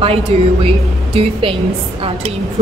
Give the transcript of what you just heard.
Baidu, we do things to improve.